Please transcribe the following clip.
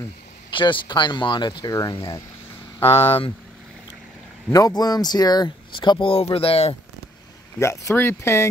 Just kind of monitoring it. No blooms here. There's a couple over there. We got three pink.